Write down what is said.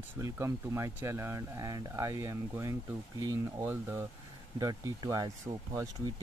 Welcome to my channel, and I am going to clean all the dirty toys. So first we